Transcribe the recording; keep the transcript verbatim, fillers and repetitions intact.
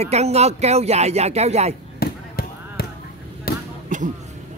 Căng kéo dài và kéo dài.